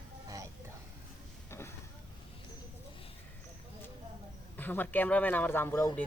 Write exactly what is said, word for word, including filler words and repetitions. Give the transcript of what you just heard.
এই তো। আমার ক্যামেরাম্যান আমার জাম্বুরা উঠে।